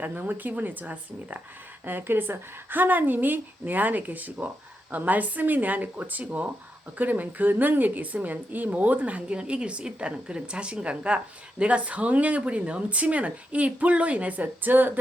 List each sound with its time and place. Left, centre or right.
0.0 s a woman's voice: right